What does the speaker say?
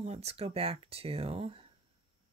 Let's go back to